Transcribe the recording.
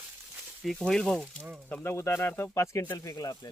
पीक होईल भाऊ. समजा उदाहरणार्थ 5 क्विंटल पिकला आपल्याला.